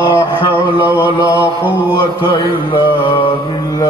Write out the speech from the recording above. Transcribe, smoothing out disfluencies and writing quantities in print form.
حول ولا قوة إلا بالله.